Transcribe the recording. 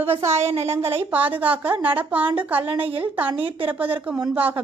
விவசாய நிலங்களை பாதுகாக்க நடப்பாண்டு கல்லணையில் தண்ணீர் திறப்பதற்கு முன்பாக.